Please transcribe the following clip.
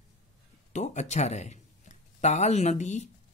तो अच्छा रहे। ताल नदी।